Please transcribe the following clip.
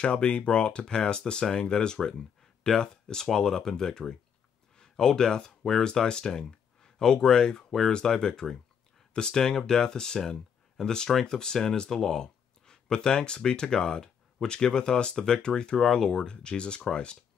Shall be brought to pass the saying that is written, Death is swallowed up in victory. O death, where is thy sting? O grave, where is thy victory? The sting of death is sin, and the strength of sin is the law. But thanks be to God, which giveth us the victory through our Lord Jesus Christ.